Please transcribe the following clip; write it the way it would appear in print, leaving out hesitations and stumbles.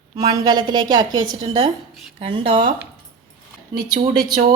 മൺകലത്തിലേക്ക് ആക്കി വെച്ചിട്ടുണ്ട്. കണ്ടോ? ഇനി ചൂട്.